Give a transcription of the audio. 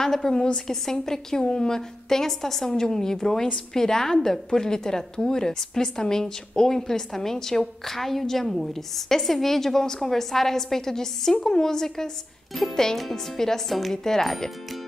Por música e sempre que uma tem a citação de um livro ou é inspirada por literatura, explicitamente ou implicitamente, eu caio de amores. Nesse vídeo vamos conversar a respeito de 5 músicas que têm inspiração literária.